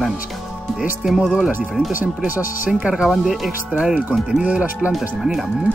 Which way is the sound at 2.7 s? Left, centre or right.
Centre.